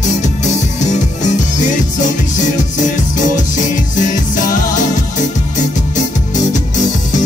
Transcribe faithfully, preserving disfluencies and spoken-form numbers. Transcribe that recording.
Keď som išiel cez Košice sám.